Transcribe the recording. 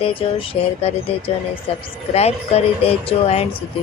દેજો, શેર કરી દેજો અને સબસ્ક્રાઈબ કરી દેજો. એન્ડ સુધી.